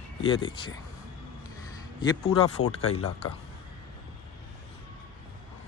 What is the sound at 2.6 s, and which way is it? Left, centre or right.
Speech, left.